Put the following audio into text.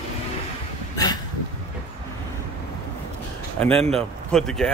And then to put the gas.